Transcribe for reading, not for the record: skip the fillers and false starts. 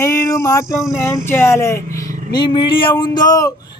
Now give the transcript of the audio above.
మీరు మాత్రం న్యాయం చేయాలి. మీ మీడియా ఉందో.